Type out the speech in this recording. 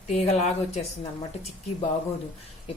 తీగలాగా వచ్చేస్తుంది అనమాట, చిక్కీ బాగోదు.